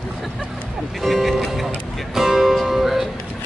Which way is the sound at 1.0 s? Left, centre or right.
Centre.